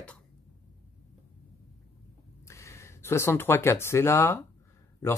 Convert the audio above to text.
63,4, c'est là.